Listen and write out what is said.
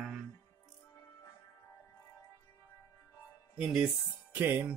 In this game,